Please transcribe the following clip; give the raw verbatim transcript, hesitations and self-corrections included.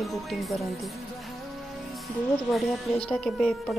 Boating କରନ୍ତି। ବହୁତ ବଢ଼ିଆ ପ୍ଲେସ୍ଟା। କେବେ ଏପଟ।